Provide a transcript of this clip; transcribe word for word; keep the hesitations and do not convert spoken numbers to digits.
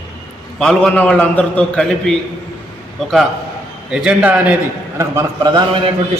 పాల్గొన్న వాళ్ళందరితో కలిపి ఒక ఎజెండా అనేది మనకు మనకు ప్రధానమైనటువంటి.